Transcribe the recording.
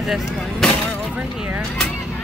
There's one more over here.